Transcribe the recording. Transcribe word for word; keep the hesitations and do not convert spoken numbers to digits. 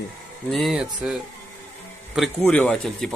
Ні, це прикурюватель, типа.